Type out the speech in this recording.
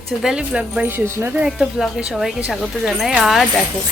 Daily vlog by সুস্নাদের একটা ভ্লগে সবাইকে স্বাগত জানাই। আর দেখো,